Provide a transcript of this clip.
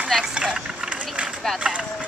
Mexico. What do you think about that?